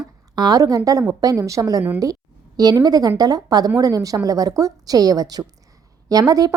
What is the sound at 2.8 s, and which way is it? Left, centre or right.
A woman's voice, right.